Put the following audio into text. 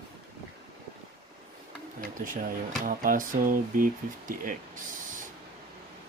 Ito siya, yung Akaso B50X.